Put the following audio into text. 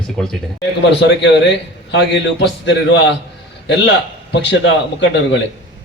ಕೊಳ್ತಿದ್ದೇನೆ. ಕುಮಾರ್ ಸೊರಕೆಯವರೇ, ಹಾಗೆ ಇಲ್ಲಿ ಉಪಸ್ಥಿತರಿರುವ ಎಲ್ಲ ಪಕ್ಷದ ಮುಖಂಡರುಗಳೇ.